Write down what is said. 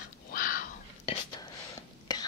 Wow, ist das krass.